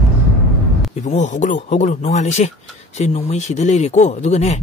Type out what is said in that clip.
ꯏꯕꯨꯡꯉꯣ, ꯍꯧꯒꯠꯂꯣ, ꯍꯧꯒꯠꯂꯣ, ꯅꯣꯡꯉꯥꯜꯂꯦꯁꯦ꯫ ꯁꯦ, ꯅꯣꯡꯃꯩ ꯁꯤꯗ ꯂꯩꯔꯦꯀꯣ, ꯑꯗꯨꯒꯅꯦ꯫